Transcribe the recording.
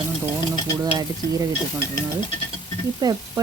തോന്നുന്നു കൂടുതലായിട്ട് ചീര കിട്ടിക്കൊണ്ടിരുന്നത്. ഇപ്പോൾ എപ്പോഴും.